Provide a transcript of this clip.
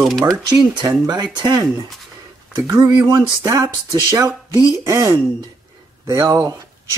Marching 10 by 10. The groovy one stops to shout the end. They all